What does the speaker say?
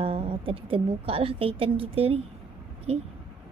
Tadi kita buka lah kaitan kita ni. Okey.